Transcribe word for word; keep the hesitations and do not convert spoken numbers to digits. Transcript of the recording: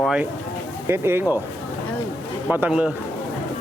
อยเอ็ดเองโอ้ เออ มาตังเลย.